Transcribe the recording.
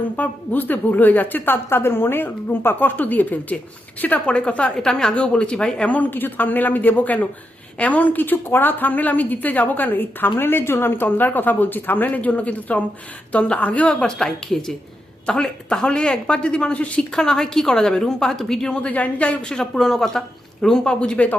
রুম্পা বুঝতে ভুল হয়ে যাচ্ছে, তাদের মনে রুম্পা কষ্ট দিয়ে ফেলছে, সেটা পরে কথা। এটা আমি আগেও বলেছি ভাই, এমন কিছু থাম্বনেল আমি দেবো কেন, এমন কিছু করা থাম্বনেল আমি দিতে যাব কেন? এই থাম্বনেলের জন্য আমি তন্দ্রার কথা বলছি, থাম্বনেলের জন্য কিন্তু তন্দ্রা আগেও একবার স্ট্রাইক খেয়েছে। তাহলে তাহলে একবার যদি মানুষের শিক্ষা না হয় কি করা যাবে? রুম্পা হয়তো ভিডিওর মধ্যে যায়নি, যাই হোক সেসব পুরোনো কথা, রুম্পা বুঝবে।